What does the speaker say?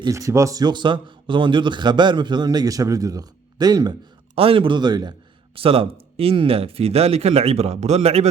İltibas yoksa o zaman diyorduk haber müptedanın önüne geçebilir diyorduk. Değil mi? Aynı burada da öyle. Mesela inne fi zalike le'ibra. Burada le'ibe.